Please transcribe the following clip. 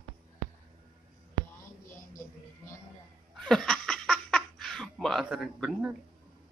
Ya aja, ada duitnya enggak. Mak sering bener.